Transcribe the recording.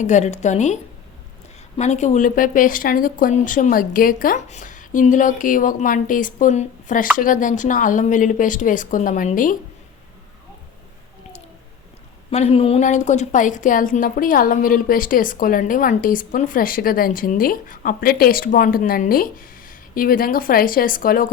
గరిటతోని. మనకి ఉల్లిపాయ పేస్ట్ అనేది కొంచెం మగ్గాక ఇందులోకి ఒక 1 టీ స్పూన్ ఫ్రెష్గా దంచిన అల్లం వెల్లుల్లి పేస్ట్ వేసుకుందామండి. మనకి నూనె అనేది కొంచెం పైకి తేలుతున్నప్పుడు ఈ అల్లం వెల్లుల్లి పేస్ట్ వేసుకోవాలండి. 1 టీ స్పూన్ ఫ్రెష్గా దంచింది, అప్పుడే టేస్ట్ బాగుంటుందండి. ఈ విధంగా ఫ్రై చేసుకోవాలి. ఒక